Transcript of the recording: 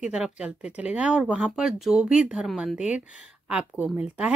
की तरफ चलते चले जाएं और वहाँ पर जो भी धर्म मंदिर आपको मिलता है।